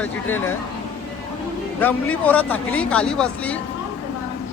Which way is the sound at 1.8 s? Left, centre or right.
Centre.